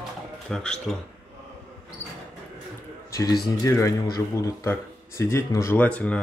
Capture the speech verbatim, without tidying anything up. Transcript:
Так что через неделю они уже будут так сидеть, но желательно.